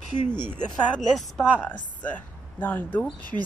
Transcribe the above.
Puis de faire de l'espace dans le dos, puis.